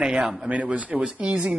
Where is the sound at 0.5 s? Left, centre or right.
Right.